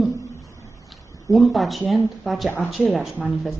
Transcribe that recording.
Un pacient face aceleași manifestări.